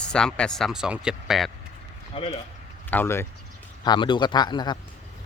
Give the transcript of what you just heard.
383278 เอาเลยเหรอ เอาเลย ผ่านมาดูกระทะนะครับ